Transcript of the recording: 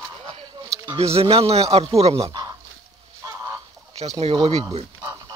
Безымянная Артуровна. Сейчас мы ее ловить будем.